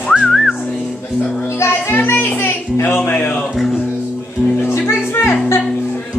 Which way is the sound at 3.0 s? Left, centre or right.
Left.